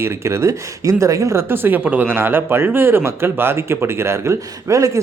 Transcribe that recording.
இருக்கிறது. இந்த ரயில் ரத்து செய்யப்படுவதனால பல்வேறு மக்கள் பாதிக்கப்படுகிறார்கள். வேலைக்கு.